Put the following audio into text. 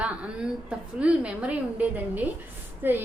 అంత full memory ఉండేదండి. So.